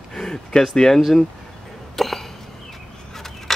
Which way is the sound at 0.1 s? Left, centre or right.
Left.